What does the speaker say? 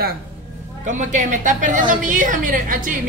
Como que me está perdiendo mi hija, mire, achí.